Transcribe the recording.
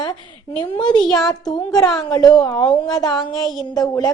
நிம்மதியா தூங்குறாங்களோ அவங்க தாங்க இந்த உலக.